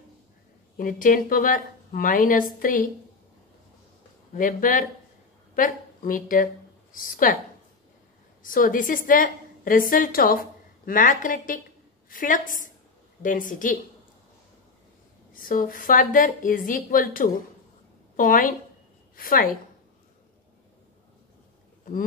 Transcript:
In 10 power minus 3 Weber per meter square. So this is the result of magnetic flux density. So further is equal to 0.5.